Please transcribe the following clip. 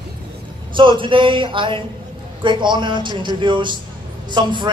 So today I great honor to introduce some friends.